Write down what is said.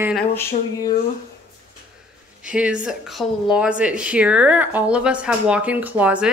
And I will show you his closet here. All of us have walk-in closets.